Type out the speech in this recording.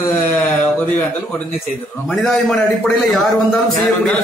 உதவியா இருந்தாலும் உடனே செய்திடணும். மனிதாபிமான அடிப்படையில் யார் வந்தாலும் செய்யக்கூடிய.